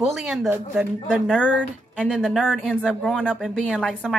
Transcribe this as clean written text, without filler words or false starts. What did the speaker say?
Bullying the nerd, and then the nerd ends up growing up and being like somebody.